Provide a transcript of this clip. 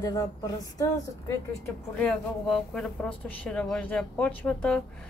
Два пръста, след което ще полия много малко и просто ще навлажня почвата.